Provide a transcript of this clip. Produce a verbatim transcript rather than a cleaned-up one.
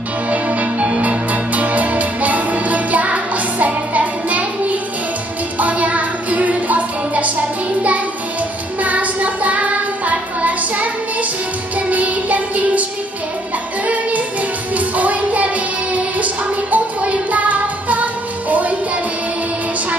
Nem tudják, a szeretet mennyit ér, mit anyám küld az édesem mindennél. Másnap tán pár falás semmiség, de nékem kincs, mit féltve őriznék, hisz oly kevés, ami otthon jut láttam, oly kevés, hány.